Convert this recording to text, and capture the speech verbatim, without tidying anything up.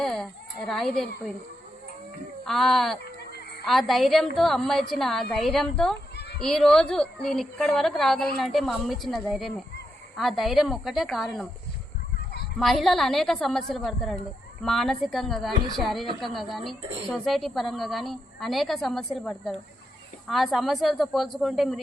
రాయి తేలిపోయింది. ఆ ఆ ధైర్యంతో, అమ్మ ఇచ్చిన ఆ ధైర్యంతో ఈరోజు నేను ఇక్కడి వరకు రాగలనంటే మా అమ్మ ఇచ్చిన ధైర్యమే. ఆ ధైర్యం ఒక్కటే కారణం. మహిళలు అనేక సమస్యలు పడతారండి. మానసికంగా కానీ, శారీరకంగా కానీ, సొసైటీ పరంగా కానీ అనేక సమస్యలు పడతారు. ఆ సమస్యలతో పోల్చుకుంటే మీరు.